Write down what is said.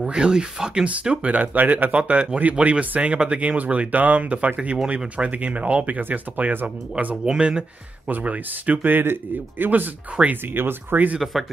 Really fucking stupid. I thought that what he was saying about the game was really dumb. The fact that he won't even try the game at all because he has to play as a woman was really stupid. It was crazy. It was crazy the fact that